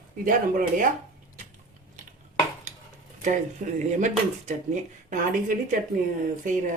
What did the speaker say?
இதான் நம்மளுடைய எமர்ஜென்சி சட்னி. நான் அடிக்கடி சட்னி செய்கிற.